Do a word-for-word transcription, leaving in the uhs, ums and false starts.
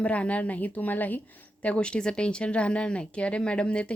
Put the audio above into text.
राहणार नाही. तुम्हालाही त्या गोष्टीचं टेन्शन राहणार नाही की अरे, मॅडमने तर.